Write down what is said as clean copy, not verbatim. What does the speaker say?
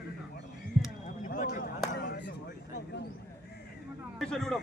நிமிடம்.